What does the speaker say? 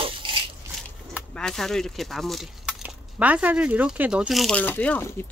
마사로 이렇게 마무리. 마사를 이렇게 넣어주는 걸로도요.